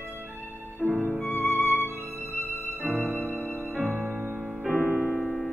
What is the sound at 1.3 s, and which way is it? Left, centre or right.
Music, left.